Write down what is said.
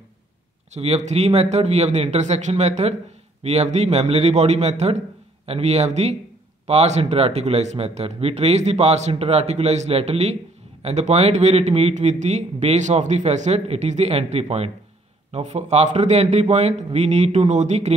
So we have three methods. We have the intersection method, we have the mammillary body method, and we have the pars interarticularis method. We trace the pars interarticularis laterally, and the point where it meets with the base of the facet, it is the entry point. Now after the entry point, we need to know the